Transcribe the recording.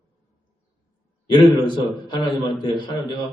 예를 들어서 하나님한테 하나님 내가